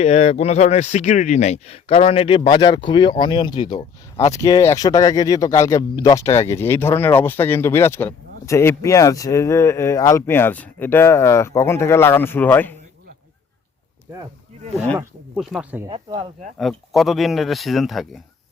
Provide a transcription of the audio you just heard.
কোনো ধরনের সিকিউরিটি নেই, কারণ এটি বাজার খুবই অনিয়ন্ত্রিত। আজকে 100 টাকা কেজি তো কালকে 10 টাকা কেজি, এই ধরনের অবস্থা কিন্তু বিরাজ করে। আচ্ছা, এই পেঁয়াজ, এই যে আল পেঁয়াজ, এটা কখন থেকে লাগানো শুরু হয়? পৌষ মাস থেকে। কতদিন এটা সিজন থাকে?